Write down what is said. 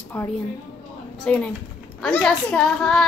Partying. Say your name. I'm Jessica. Hi.